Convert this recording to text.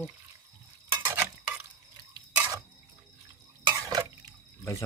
ใบ